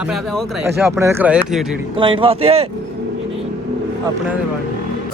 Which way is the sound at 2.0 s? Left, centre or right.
Centre.